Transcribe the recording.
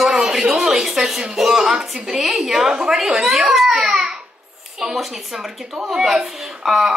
Здорово придумала. И, кстати, в октябре я говорила девушке, помощнице маркетолога,